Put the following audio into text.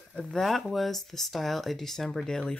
That was the style a December daily.